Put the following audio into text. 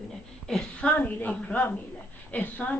İhsan ile, ikram ile, ihsan.